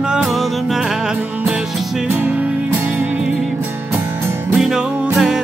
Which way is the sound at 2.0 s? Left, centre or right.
Right.